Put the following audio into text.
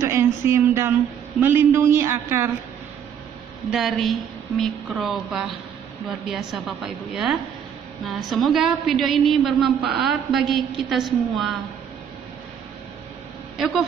Enzim dan melindungi akar dari mikroba. Luar biasa Bapak Ibu ya. Nah, semoga video ini bermanfaat bagi kita semua. Eco.